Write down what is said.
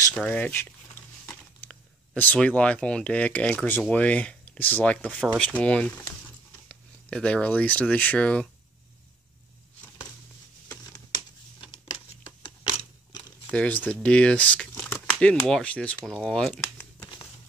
Scratched. The Sweet Life on Deck, Anchors Aweigh. This is like the first one that they released of this show. There's the disc. Didn't watch this one a lot.